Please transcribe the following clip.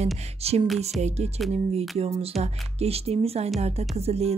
Şimdi ise geçelim videomuza. Geçtiğimiz aylarda kızı Leyla